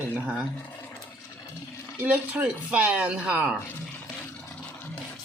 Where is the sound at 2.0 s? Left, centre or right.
Centre.